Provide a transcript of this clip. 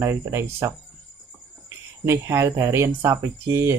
នៅក្តីសុខ។ នេះហៅថារៀនសពវិជ្ជា។